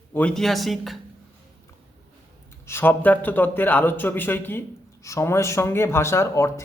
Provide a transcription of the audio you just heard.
ঐতিহাসিক শব্দার্থ তত্ত্বের আলোচ্য বিষয় কি? সময়ের সঙ্গে ভাষার অর্থের।